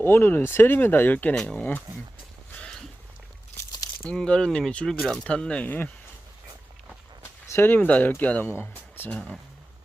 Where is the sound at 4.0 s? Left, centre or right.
Centre.